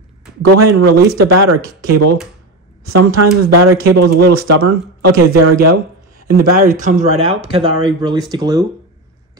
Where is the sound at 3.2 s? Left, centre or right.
Right.